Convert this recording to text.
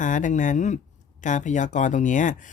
ดังนั้นการพยากรณ์ตรงนี้